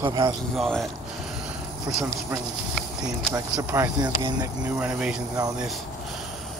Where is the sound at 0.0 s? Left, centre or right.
Centre.